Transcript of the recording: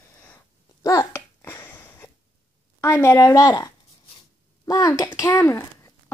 Look, I made a letter. Mom, get the camera.